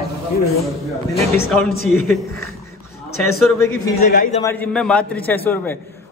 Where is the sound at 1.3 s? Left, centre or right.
Centre.